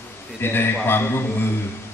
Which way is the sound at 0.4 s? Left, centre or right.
Left.